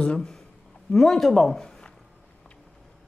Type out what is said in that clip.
Muito bom.